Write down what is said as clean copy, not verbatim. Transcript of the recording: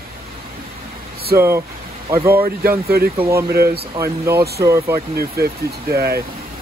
So I've already done 30 kilometers. I'm not sure if I can do 50 today.